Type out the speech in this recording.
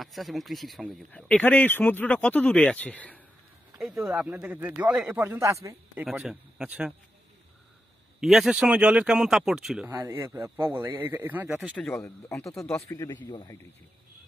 মাছ চাষ এবং কৃষির সঙ্গে যুক্ত। এখানে এই সমুদ্রটা কত দূরে আছে? এই তো আপনাদের জল এ পর্যন্ত আসবে। আচ্ছা আচ্ছা। ইয়াসের সময় জলের কেমন তাপট ছিল? হ্যাঁ, প্রবল। এখানে যথেষ্ট জল, অন্তত 10 ফিটের বেশি জল হাইট হয়েছিল।